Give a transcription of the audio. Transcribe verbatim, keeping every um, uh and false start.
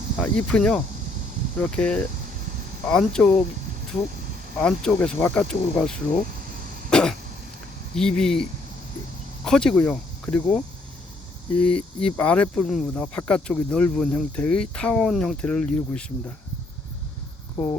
아, 잎은요, 이렇게 안쪽 두 안쪽에서 바깥쪽으로 갈수록 잎이 커지고요. 그리고 이 잎 아랫부분보다 바깥쪽이 넓은 형태의 타원 형태를 이루고 있습니다. 그